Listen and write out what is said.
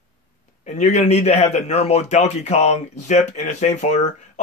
And you're going to need to have the normal Donkey Kong zip in the same folder.